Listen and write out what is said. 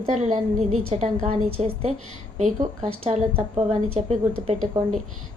ఇతరులను నిందించటం కానీ చేస్తే మీకు కష్టాలు తప్పవని చెప్పి గుర్తుపెట్టుకోండి.